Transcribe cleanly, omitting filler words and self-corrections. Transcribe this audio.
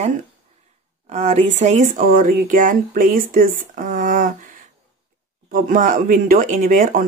Resize, or you can place this window anywhere on.